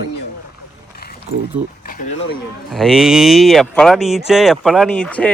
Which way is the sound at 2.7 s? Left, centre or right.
Centre.